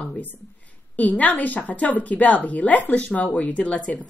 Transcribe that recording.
reason. Inami shachato v'kibel v'hilech lishmo, or you did, let's say, the